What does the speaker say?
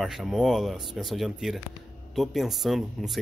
Parte da mola, suspensão dianteira. Tô pensando, não sei.